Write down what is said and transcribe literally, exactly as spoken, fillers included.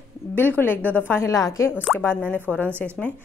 बिल्कुल एक दो दफ़ा हिला के उसके बाद मैंने फ़ौरन से इसमें।